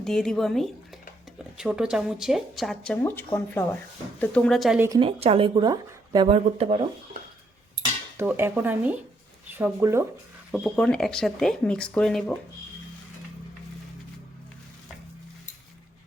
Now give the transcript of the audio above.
দিয়ে দিব আমি ছোটো চামচে 4 চামচ কর্নফ্লাওয়ার। তো তোমরা চাইলে এখানে চালের গুঁড়া ব্যবহার করতে পারো। তো এখন আমি সবগুলো উপকরণ একসাথে মিক্স করে নেব।